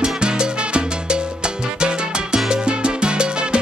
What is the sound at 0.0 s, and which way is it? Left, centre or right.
Salsa music, right.